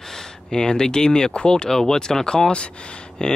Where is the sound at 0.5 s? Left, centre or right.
Centre.